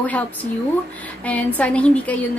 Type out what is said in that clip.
Helps you. And sana hindi kayo